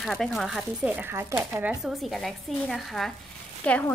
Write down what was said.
ค่ะเป็นของราคาพิเศษนะคะ แกะแผ่นแว็กซูสีกาแล็กซี่นะคะ แกะห่วง